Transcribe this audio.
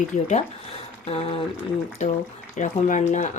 ভিডিওটা। তো এরকম রান্না।